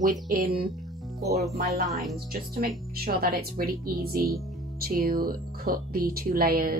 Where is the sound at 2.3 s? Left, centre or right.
Right.